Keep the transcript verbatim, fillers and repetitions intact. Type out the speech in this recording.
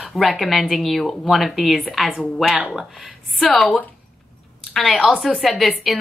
Recommending you one of these as well. So, and I also said this in